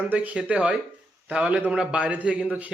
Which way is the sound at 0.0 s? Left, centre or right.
Right.